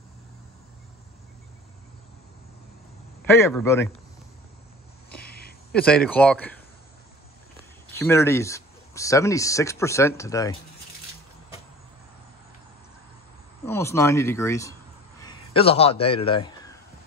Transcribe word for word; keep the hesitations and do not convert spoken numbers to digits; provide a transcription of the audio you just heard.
Hey everybody, it's eight o'clock. Humidity's seventy-six percent today. Almost ninety degrees. It's a hot day today.